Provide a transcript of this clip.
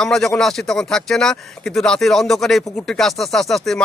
আমরা যখন আসছি তখন থাকছে না, কিন্তু রাতের অন্ধকারে এই পুকুরটিকে আস্তে আস্তে আস্তে আস্তে।